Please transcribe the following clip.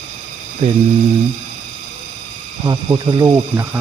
เป็น พระพุทธรูปนะครับ